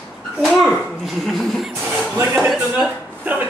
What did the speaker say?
おい、お腹減ったな。食べ。